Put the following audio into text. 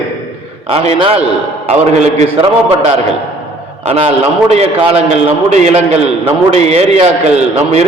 ஆகையினால் அவர்களுக்கு சிரமப்பட்டார்கள். ஆனால் நம்முடைய காலங்கள், நம்முடைய இளங்கள், நம்முடைய ஏரியாக்கள், நம்ம